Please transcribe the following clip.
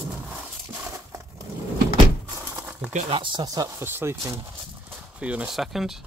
We'll get that set up for sleeping for you in a second.